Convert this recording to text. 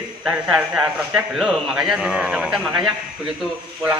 Saya cross check belum, makanya begitu pulang.